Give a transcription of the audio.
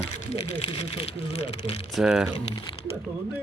На 10% зверху. Це На холодильник.